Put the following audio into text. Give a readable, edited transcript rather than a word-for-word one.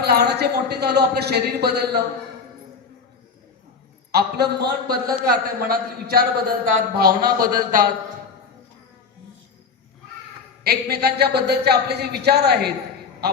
लहानाचे मोठे झालो, आपलं शरीर बदललं, आपलं मन बदलत राहतंय, मनातील विचार बदलतात, भावना बदलतात, एकमेकांच्या बद्दलचे आपले जे विचार आहेत.